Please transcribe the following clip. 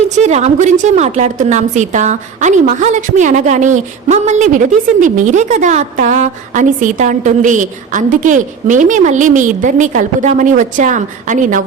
రామ్ గురించే మాట్లాడుతున్నాం సీత అని మహాలక్ష్మి అనగానే, మమ్మల్ని విడదీసింది మీరే కదా అత్త అని సీత అంటుంది. అందుకే మేమే మళ్ళీ మీ ఇద్దరినీ కలుపుదామని వచ్చాం అని.